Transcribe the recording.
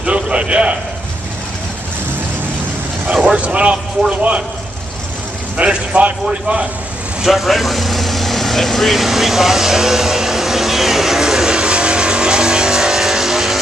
Joke about, yeah. That horse went off 4-1. Finished at 5:45. Chuck Raymer. That 383 car.